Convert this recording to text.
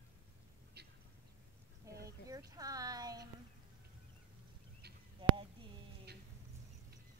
Take your time. Steady.